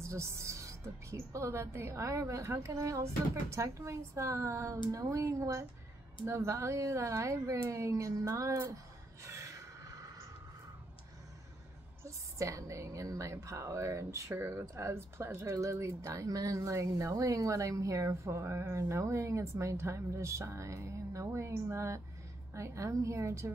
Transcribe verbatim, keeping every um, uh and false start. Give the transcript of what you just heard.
Just the people that they are, but how can I also protect myself, knowing what the value that I bring and not standing in my power and truth as Pleasure Lily Diamond, like knowing what I'm here for, knowing it's my time to shine, knowing that I am here to